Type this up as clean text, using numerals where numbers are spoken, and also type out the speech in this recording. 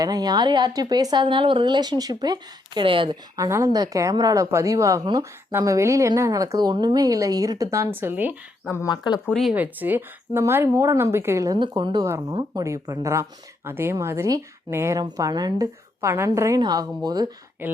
ஏன்னா யாரும் யார்ட்டையும் பேசாதனால ஒரு ரிலேஷன்ஷிப்பே கிடையாது. அதனால் இந்த கேமராவில் பதிவாகணும், நம்ம வெளியில் என்ன நடக்குது, ஒன்றுமே இல்லை, இருட்டு தான் சொல்லி நம்ம மக்களை புரிய வச்சு இந்த மாதிரி மூட நம்பிக்கையிலேருந்து கொண்டு வரணும்னு முடிவு பண்ணுறான். அதே மாதிரி நேரம் 12, 12:30ன்னு ஆகும்போது.